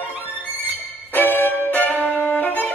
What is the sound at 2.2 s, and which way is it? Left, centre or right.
Violin, left.